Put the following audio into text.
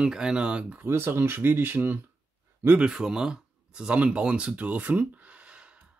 Einer größeren schwedischen Möbelfirma zusammenbauen zu dürfen.